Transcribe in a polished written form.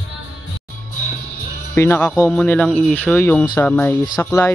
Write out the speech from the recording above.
Pinaka-common nilang issue yung sa may saklay.